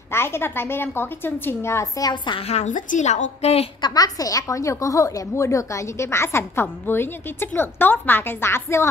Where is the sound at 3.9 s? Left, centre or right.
Left.